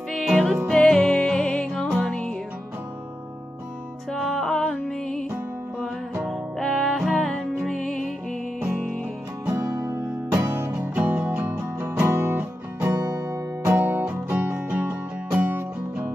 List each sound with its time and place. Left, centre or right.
0.1 s music: centre
0.7 s music: centre
4.4 s music: centre
6.2 s music: centre
8.6 s music: right
9.6 s music: right
10.3 s music: right
10.8 s music: right
12.1 s music: right
12.9 s music: right
13.7 s music: right